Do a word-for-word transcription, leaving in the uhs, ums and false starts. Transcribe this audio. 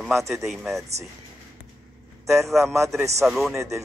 Fermate dei mezzi. Terra Madre Salone del.